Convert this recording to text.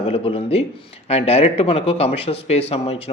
Available ఉంది. And direct మనకు commercial space సంబంధించిన.